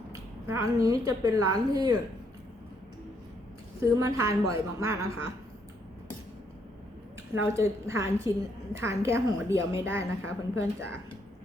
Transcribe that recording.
ร้านนี้จะเป็นร้านที่ ซื้อมาทานบ่อยมากๆนะคะ เราจะทานแค่ห่อเดียวไม่ได้นะคะเพื่อนๆจ๋า